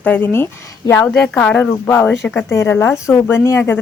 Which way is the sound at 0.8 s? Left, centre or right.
Left.